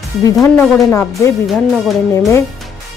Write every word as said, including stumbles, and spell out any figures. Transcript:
বিধাননগরে নামবে। বিধাননগরে নেমে।